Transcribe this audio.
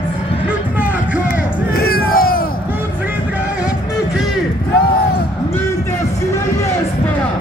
Mit Marco! Ja! Unsere 3 hat Niki! Ja! Mit der 4 Jesper!